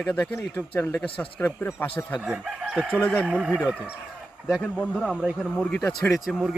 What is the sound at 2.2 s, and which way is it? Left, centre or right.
Chicken, centre.